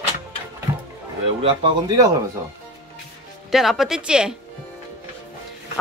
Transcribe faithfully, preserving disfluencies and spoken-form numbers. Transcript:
왜 우리 아빠 건드려 그러면서. 댄 아빠 뗐지?